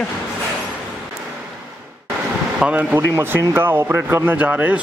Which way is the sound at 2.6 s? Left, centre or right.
Centre.